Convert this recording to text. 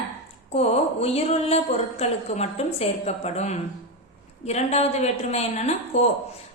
கோ உயிருள்ள பொருட்களுக்கு மட்டும் சேர்க்கப்படும். இரண்டாவது வேற்றுமை என்னன்னா கோ.